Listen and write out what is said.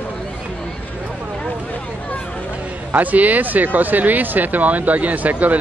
Así es, José Luis, en este momento aquí en el sector del